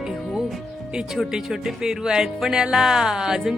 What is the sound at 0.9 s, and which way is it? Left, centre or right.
Speech, centre.